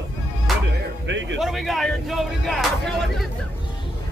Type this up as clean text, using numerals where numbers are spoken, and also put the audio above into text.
Vegas. What do we got here, Joe? What do we got?